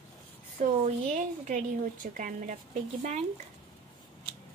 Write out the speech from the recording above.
सो ये रेडी हो चुका है मेरा पिगी बैंक।